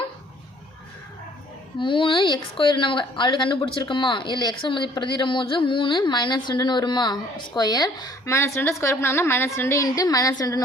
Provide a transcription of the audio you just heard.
3 X square நம்ம already கண்டுபிடிச்சிருக்கோமா? இதில் X மதிப்பு பிரதியிடும் போது 3 மைனஸ் 2ன்னு வருமா? ஸ்கொயர் மைனஸ் 2 ஸ்கொயர் பண்ணாங்கன்னா மைனஸ் 2 இன்ட்டு minus 2ன்னு.